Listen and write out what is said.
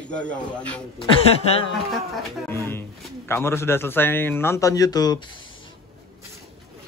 Kak Mur sudah selesai nonton YouTube.